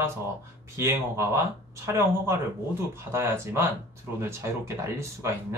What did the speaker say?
따라서 비행허가와 촬영 허가를 모두 받아야지만 드론을 자유롭게 날릴 수가 있는.